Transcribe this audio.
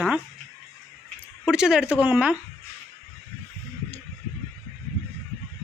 பிடிச்சதை எடுத்துக்கோங்கம்மா.